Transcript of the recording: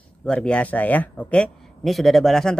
Luar biasa ya. Oke, ini sudah ada balasan.